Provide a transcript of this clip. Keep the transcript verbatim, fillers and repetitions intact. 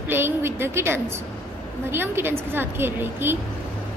Playing with the kittens. Maryam kittens के साथ खेल रही थी।